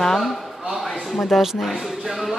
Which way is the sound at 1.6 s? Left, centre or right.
Centre.